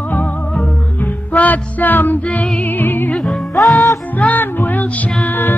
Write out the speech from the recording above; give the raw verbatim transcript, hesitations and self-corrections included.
But someday the sun will shine.